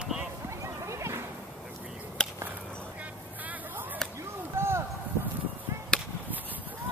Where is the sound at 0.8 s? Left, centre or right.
Right.